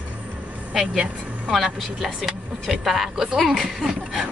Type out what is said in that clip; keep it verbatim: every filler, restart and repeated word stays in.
Egyet. Holnap is itt leszünk, úgyhogy találkozunk.